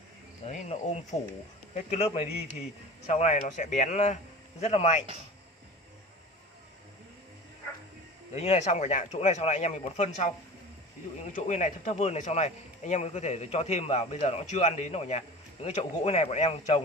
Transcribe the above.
Đấy, nó ôm phủ hết cái lớp này đi thì sau này nó sẽ bén rất là mạnh. Đấy, như này xong cả nhà, chỗ này sau này anh em mình bón phân sau. Ví dụ những cái chỗ như này thấp thấp hơn này, sau này anh em mới có thể cho thêm vào, bây giờ nó chưa ăn đến rồi nhà. Những cái chậu gỗ này bọn em trồng.